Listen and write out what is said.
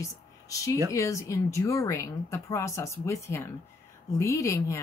She is enduring the process with him, leading him.